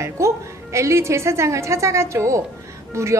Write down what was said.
말고 엘리 제사장을 찾아가죠. 무려.